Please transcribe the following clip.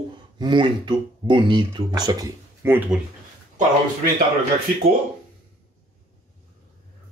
Muito bonito isso aqui. Muito bonito. Agora vamos experimentar para ver como é que ficou.